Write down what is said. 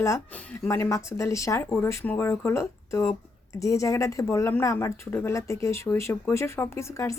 মানে মাকসুদ আলী শাহর ওরস মোবারক হলো। তো যে জায়গাটাতে বললাম না আমার ছোটোবেলা থেকে শৈশব কৈশোর সব কিছু কাটছে।